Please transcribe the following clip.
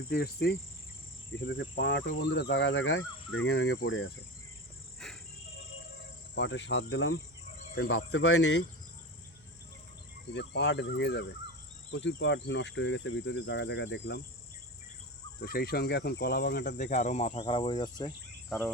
এসেছি, এসে দেখছি পাটও বন্ধুরা জায়গায় জায়গায় ভেঙে ভেঙে পড়ে আছে। পাটের স্বাদ দিলাম, আমি ভাবতে পারিনি যে পাট ভেঙে যাবে। প্রচুর পাট নষ্ট হয়ে গেছে ভিতরে জায়গা জায়গায় দেখলাম। তো সেই সঙ্গে এখন কলা বাগানটা দেখে আরও মাথা খারাপ হয়ে যাচ্ছে, কারণ।